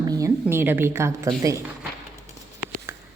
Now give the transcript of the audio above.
ನೀಡಬೇಕಾಗ್ತದೆ.